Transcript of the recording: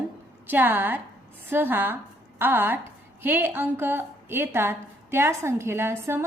4, 6, 8 हे अंक येतात त्या संख्येला सम.